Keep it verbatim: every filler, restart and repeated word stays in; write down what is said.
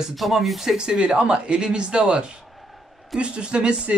Tamam, yüksek seviyeli ama elimizde var. Üst üste Messi.